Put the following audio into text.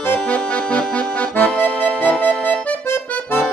(no speech)